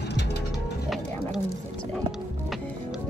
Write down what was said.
Yeah, I'm not gonna use it today.